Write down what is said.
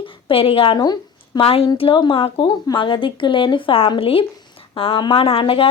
పెరిగాను. మా ఇంట్లో మాకు మగ దిక్కు లేని ఫ్యామిలీ. మా నాన్నగారు.